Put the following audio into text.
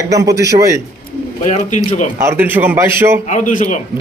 একদম 2500 ভাই। ভাই, আরো 300 কম। আর 300 কম, 2200। আরো 200 কম।